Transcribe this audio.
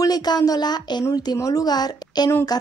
Publicándola en último lugar en un